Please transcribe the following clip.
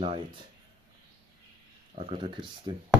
Ait. Agatha Christie.